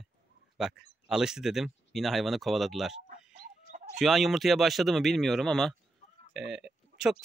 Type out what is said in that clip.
Bak alıştı dedim. Yine hayvanı kovaladılar. Şu an yumurtaya başladı mı bilmiyorum ama çok.